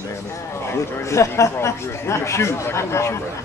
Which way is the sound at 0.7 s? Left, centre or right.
Left.